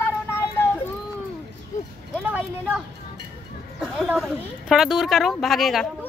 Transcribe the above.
Ronaldo ले लो भाई, ले लो, ले लो भाई। थोड़ा दूर करो, भागेगा।